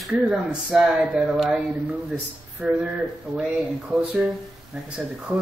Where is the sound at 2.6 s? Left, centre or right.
Right.